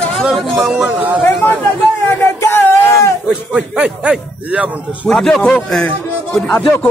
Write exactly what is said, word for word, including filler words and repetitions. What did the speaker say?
Abioko. Abioko.